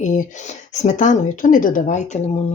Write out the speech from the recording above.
і сметаною, то не додавайте лимонну.